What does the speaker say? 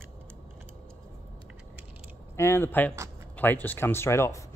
And the plate just comes straight off.